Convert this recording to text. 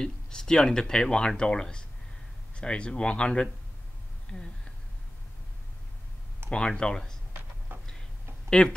Still need to pay $100. So it's $100. If